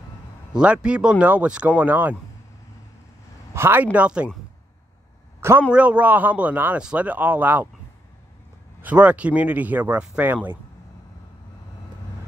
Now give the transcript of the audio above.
Let people know what's going on. Hide nothing. Come real raw, humble, and honest. Let it all out. So we're a community here. We're a family.